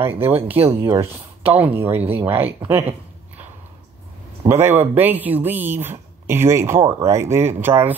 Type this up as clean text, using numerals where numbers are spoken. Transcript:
Right? They wouldn't kill you or stone you or anything, right? But they would make you leave if you ate pork, right? They didn't try to